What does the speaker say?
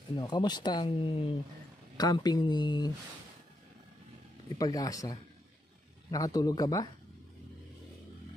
Ano, kamusta ang camping ni Pag-asa? Nakatulog ka ba?